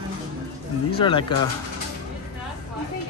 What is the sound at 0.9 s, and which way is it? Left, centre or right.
Speech, centre.